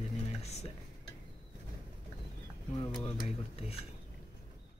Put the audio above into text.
নেমে আসছে, বাই করতেছি।